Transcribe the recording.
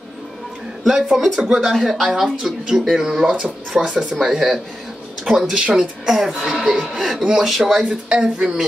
Like, for me to grow that hair, I have to do a lot of process in my hair. Condition it every day, moisturize it every minute.